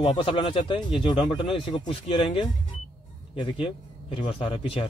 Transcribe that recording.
वापस आप लाना चाहते हैं, ये जो डाउन बटन है इसी को पुश किए रहेंगे, ये देखिए रिवर्स आ रहा है, पीछे आ रहा है।